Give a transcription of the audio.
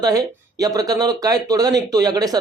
आहे. या प्रकरणावर काय तोडगा निघतो याकडे.